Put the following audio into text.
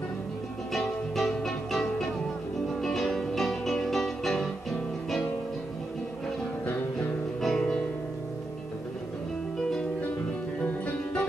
(no speech)